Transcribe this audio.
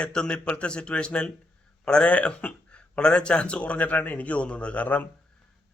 എത്തുന്ന ഇപ്പോഴത്തെ സിറ്റുവേഷനിൽ വളരെ വളരെ ചാൻസ് കുറഞ്ഞിട്ടാണ് എനിക്ക് തോന്നുന്നത്. കാരണം